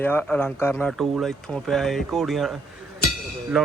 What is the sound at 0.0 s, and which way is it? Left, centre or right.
Speech, centre.